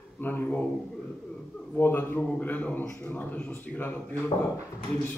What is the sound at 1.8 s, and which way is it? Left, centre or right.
A man's voice, left.